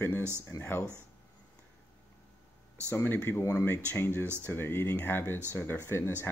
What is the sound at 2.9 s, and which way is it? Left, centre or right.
Speech, left.